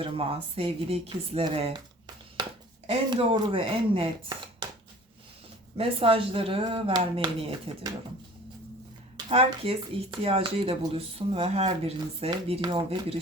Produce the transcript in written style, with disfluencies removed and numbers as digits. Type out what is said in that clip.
Sevgili ikizlere en doğru ve en net mesajları vermeye niyet ediyorum. Herkes ihtiyacıyla buluşsun ve her birinize bir yol ve bir